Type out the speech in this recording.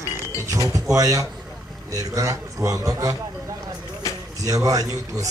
Egi Hope Choir neruga Rwambaga, turi abanyu.